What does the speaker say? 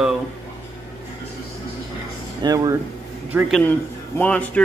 So, yeah, we're drinking Monster.